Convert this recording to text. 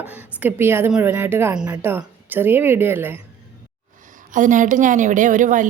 Skip ചെയ്യാതെ മുഴുവനായിട്ട് കാണണം കേട്ടോ. ചെറിയ വീഡിയോ അല്ലേ. അതിനായിട്ട് ഞാനിവിടെ ഒരു വലിയ